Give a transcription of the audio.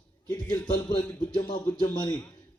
కిటికీలు తలుపులన్నీ బుజ్జమ్మ బుజ్జమ్మ అని.